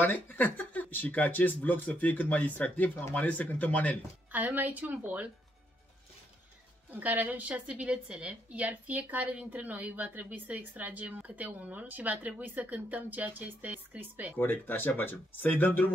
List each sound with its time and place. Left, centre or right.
0.0 s speech: left
4.3 s a woman's voice: right
6.9 s a woman's voice: right
14.4 s speech: left